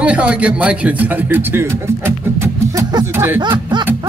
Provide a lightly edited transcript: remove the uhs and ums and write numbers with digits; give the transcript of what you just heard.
Me how I get my kids out here too. That's a take.